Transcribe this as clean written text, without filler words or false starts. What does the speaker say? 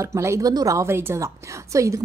மேலே. இது வந்து ஒரு ஆவரேஜாக தான். ஸோ இதுக்கு.